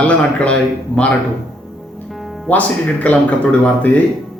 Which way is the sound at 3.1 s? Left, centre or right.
Left.